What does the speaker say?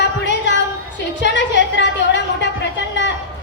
पुढे जाऊन शिक्षण क्षेत्रात एवढ्या मोठ्या प्रचंड.